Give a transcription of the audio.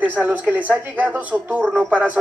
A los que les ha llegado su turno para